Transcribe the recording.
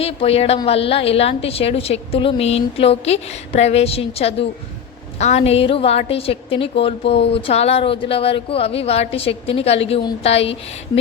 పోయడం వల్ల ఎలాంటి చెడు శక్తులు మీ ఇంట్లోకి ప్రవేశించదు. ఆ నీరు వాటి శక్తిని కోల్పోవు. చాలా రోజుల వరకు అవి వాటి శక్తిని కలిగి ఉంటాయి.